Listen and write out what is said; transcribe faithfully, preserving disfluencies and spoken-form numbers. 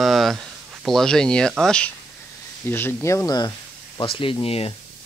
В положении H ежедневно последние.